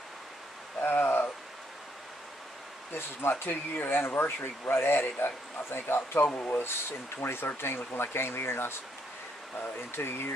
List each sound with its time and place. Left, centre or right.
0.7 s a sound: left
2.9 s speech: left
5.9 s speech: left
6.6 s speech: left
9.9 s speech: left